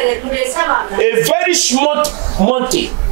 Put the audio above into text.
A very small mountain.